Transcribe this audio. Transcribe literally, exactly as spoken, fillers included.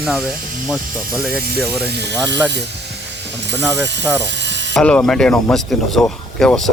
બનાવે મસ્ત, ભલે એક બે વર્ષની વાર લાગે પણ બનાવે સારો. હાલવા માટેનો મસ્તીનો જો કેવો.